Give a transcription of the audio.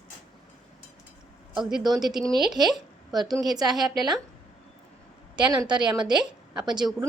अगदी 2 ते 3 मिनिट हे परतून घ्यायचं आहे आपल्याला. त्यानंतर यामध्ये आपण जे उकडून